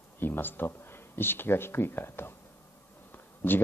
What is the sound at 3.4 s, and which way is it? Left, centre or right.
Speech, left.